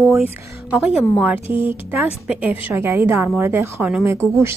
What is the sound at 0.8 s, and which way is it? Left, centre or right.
Speech, centre.